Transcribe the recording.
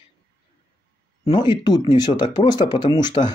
Но и тут не все так просто, потому что